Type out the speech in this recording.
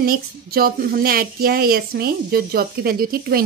Next job हमने add किया है एस में, जो जॉब की वैल्यू थी 20।